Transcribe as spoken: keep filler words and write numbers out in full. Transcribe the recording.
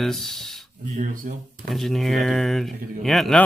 Is Imperial Seal. Engineered. Yeah, no.